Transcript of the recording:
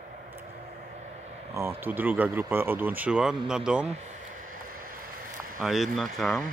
O, tu druga grupa odłączyła na dom, a jedna tam.